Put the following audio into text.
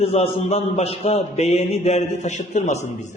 Rızasından başka beğeni derdi taşıttırmasın bizlere.